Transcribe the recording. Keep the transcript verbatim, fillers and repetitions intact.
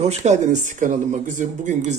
Hoş geldiniz kanalıma. Güzel, bugün güzel.